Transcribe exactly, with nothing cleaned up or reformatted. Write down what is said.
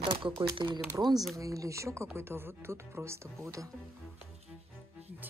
Так какой-то или бронзовый, или еще какой-то. Вот тут просто Будда.